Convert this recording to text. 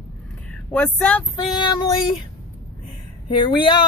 What's up, family? Here we are.